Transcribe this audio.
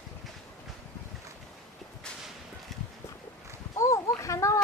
哦，我看到了。